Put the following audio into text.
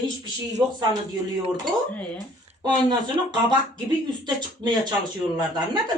Hiçbir şey yok sanılıyordu. He. Ondan sonra kabak gibi üste çıkmaya çalışıyorlardı, anladın?